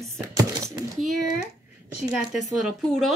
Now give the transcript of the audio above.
Set those in here. She got this little poodle.